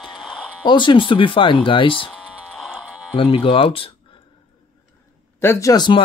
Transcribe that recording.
All seems to be fine, guys. Let me go out. That's just